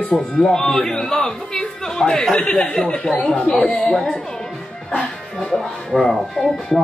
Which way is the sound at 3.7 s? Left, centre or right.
Left.